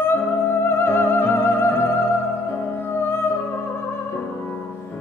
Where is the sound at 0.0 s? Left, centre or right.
Left.